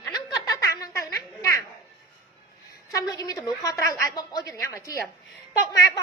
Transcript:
អាហ្នឹងគិតទៅតាមហ្នឹងទៅណាចា។ ខ្ញុំលក់យមានទំនួលខុសត្រូវឲ្យបងប្អូនយកញ៉ាំឲ្យជាពុកម៉ែ។